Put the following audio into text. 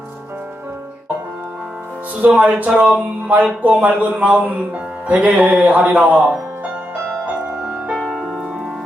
수정알처럼 맑고 맑은 마음 되게 하리라.